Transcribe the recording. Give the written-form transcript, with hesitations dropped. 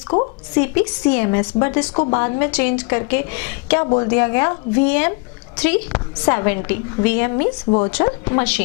इसको CPCMS, but इसको बाद में चेंज करके क्या बोल दिया गया, VM 370। VM means virtual machine.